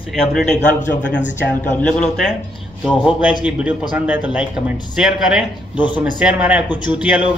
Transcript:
Everyday Gulf job vacancy channel पर available होते हैं। तो होप गाइज की वीडियो पसंद आए तो like comment share करें, दोस्तों में शेयर मारें। कुछ चूतिया लोग।